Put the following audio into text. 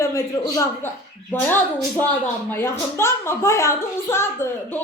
Kilometre uzaklıkta, bayağı da uzağdı ama yakından ama bayağı da uzağdı.